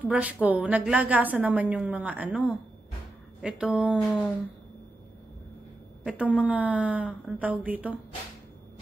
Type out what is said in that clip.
Brush ko, naglagasa naman yung mga ano, itong mga, anong tawag dito?